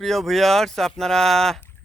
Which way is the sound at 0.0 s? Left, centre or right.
Centre.